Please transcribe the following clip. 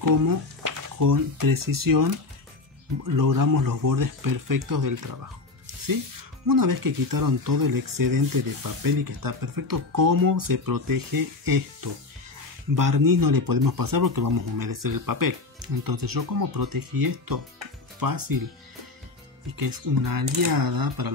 Cómo con precisión logramos los bordes perfectos del trabajo, ¿sí? Una vez que quitaron todo el excedente de papel y que está perfecto, ¿cómo se protege esto? Barniz no le podemos pasar porque vamos a humedecer el papel. Entonces, ¿yo cómo protegí esto? Fácil, y que es una aliada para